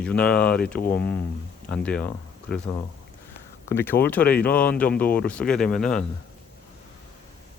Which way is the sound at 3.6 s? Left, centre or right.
Centre.